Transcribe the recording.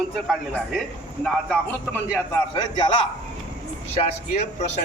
मंच काढलेला आहे ना. जागृत म्हणजे याचा अर्थ ज्याला शासकीय प्रशासकीय.